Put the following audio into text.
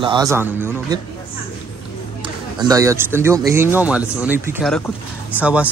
አዛ ነው የሚሆነው። ግን እንዳያችሁት እንዲሁም ይሄኛው ማለት ነው እኔ pick ያደረኩት 70።